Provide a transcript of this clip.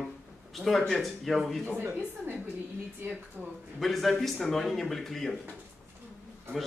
Что опять я увидел? Записанные были или те, кто... Были записаны, но они не были клиентами. Мы же